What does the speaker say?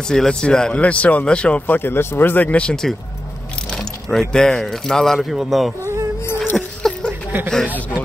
Let's see that. Let's show him. Let's show him. Fuck it. Where's the ignition to? Right there. If not a lot of people know.